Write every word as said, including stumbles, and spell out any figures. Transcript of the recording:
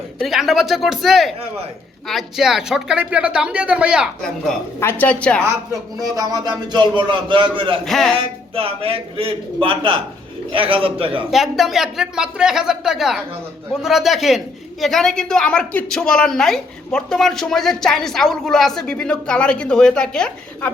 এদিকে আন্ডা বাচ্চা করছে? হ্যাঁ ভাই। আচ্ছা, শর্টকাটে পেয়ারটার দাম দিয়ে দেন ভাইয়া। আমরা আচ্ছা আচ্ছা। মাত্র কোনো দামাদামি চলবো না, দয়া করে। হ্যাঁ। একদম এক রেট বাটা এক হাজার টাকা। একদম এক রেট মাত্র এক হাজার টাকা। এক হাজার টাকা। বন্ধুরা দেখেন, এখানে কিন্তু আমার কিচ্ছু বলার নাই। বর্তমান সময় যে চাইনিজ আউলগুলো আছে বিভিন্ন কালারে কিন্তু হয়ে থাকে।